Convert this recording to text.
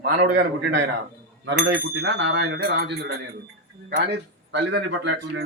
మానవుడుగానే పుట్టిండు ఆయన. నరుడై పుట్టిన నారాయణుడే రామచంద్రుడు అనేది. కానీ తల్లిదండ్రుల పట్ల ఎట్లుండే?